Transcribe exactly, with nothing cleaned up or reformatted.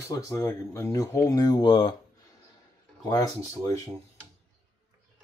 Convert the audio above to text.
This looks like a new whole new uh, glass installation.